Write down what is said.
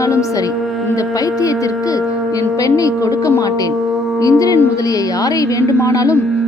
சரி, இந்த பைத்தியத்திற்கு என் பெண்ணை கொடுக்க மாட்டேன். இந்திரன் முதலிய யாரை வேண்டுமானாலும்.